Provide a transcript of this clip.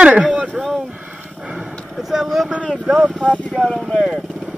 You know what's wrong? It's that little bitty exhaust pipe you got on there.